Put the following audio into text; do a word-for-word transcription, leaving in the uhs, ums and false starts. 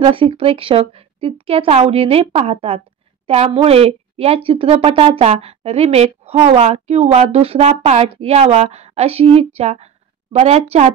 रसिक प्रेक्षक तितक्याच आवडीने पाहतात. त्यामुळे या चित्रपटाचा रिमेक व्हावा किंवा दुसरा पार्ट यावा अशी इच्छा बऱ्याच चाहत्यांची.